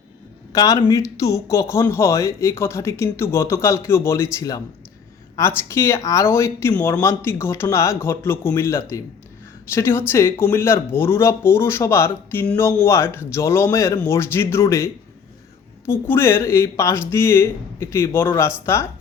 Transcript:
কার মৃত্যু কখন হয় এই কথাটি কিন্তু গতকালকেও বলেছিলাম। আজকে আরও একটি মর্মান্তিক ঘটনা ঘটল কুমিল্লাতে। সেটি হচ্ছে কুমিল্লার বরুড়া পৌরসভার ৩ নং ওয়ার্ড জলমের মসজিদ রোডে পুকুরের এই পাশ দিয়ে একটি বড় রাস্তা।